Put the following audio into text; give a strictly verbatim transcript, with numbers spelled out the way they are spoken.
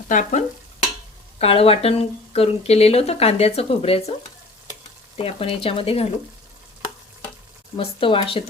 आता आपण काळं वाटण करून केलेलं होतं कांद्याचं खोबऱ्याचं, ते आपण याच्यामध्ये घालू. मस्त वास येतो.